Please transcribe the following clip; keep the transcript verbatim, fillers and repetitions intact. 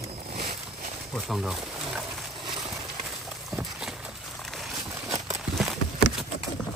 โอ้สองดอก